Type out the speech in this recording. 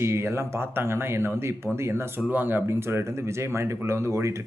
எல்லாம் பார்த்தாங்கன்னா என்னை வந்து இப்போ வந்து என்ன சொல்லுவாங்க அப்படின்னு சொல்லிட்டு வந்து விஜய் மைண்டுக்குள்ளே வந்து ஓடிட்டு.